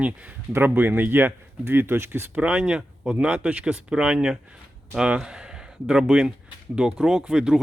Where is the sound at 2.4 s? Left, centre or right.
Centre.